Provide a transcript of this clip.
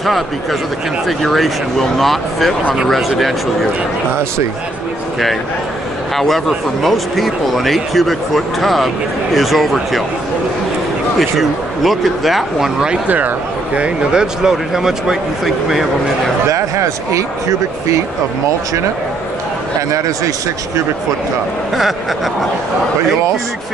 Tub, because of the configuration, will not fit on the residential unit. I see. Okay. However, for most people, an 8 cubic foot tub is overkill. If you look at that one right there. Okay, now that's loaded. How much weight do you think you may have on that now? That has 8 cubic feet of mulch in it, and that is a 6 cubic foot tub. But you'll also